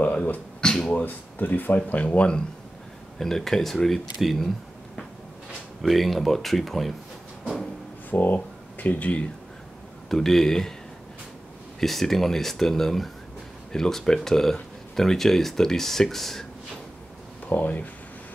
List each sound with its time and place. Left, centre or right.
0.0 s a sound: left
0.6 s speech: centre
0.9 s speech: left
2.0 s speech: centre
3.2 s speech: centre
5.8 s speech: centre
8.1 s speech: left
10.0 s speech: centre
11.8 s speech: centre
17.5 s speech: left